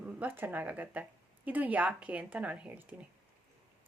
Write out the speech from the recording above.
ತುಂಬ ಚೆನ್ನಾಗಾಗತ್ತೆ. ಇದು ಯಾಕೆ ಅಂತ ನಾನು ಹೇಳ್ತೀನಿ.